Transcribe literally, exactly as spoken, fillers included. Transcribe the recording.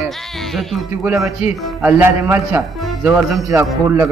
زه طوطي ګله بچي، الله دې مل شه، زه ورځم چې دا کور لږ.